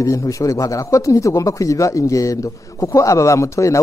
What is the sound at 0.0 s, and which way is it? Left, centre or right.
Speech, left.